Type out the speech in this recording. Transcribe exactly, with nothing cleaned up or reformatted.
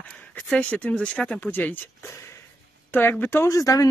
chcę się tym ze światem podzielić. To jakby to już jest dla mnie.